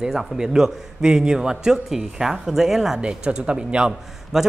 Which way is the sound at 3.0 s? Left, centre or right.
Right.